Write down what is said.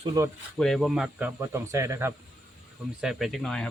ชูรสผู้ใดบ่มักก็บ่ต้องใส่นะครับ ผมใส่ไปจักหน่อยครับ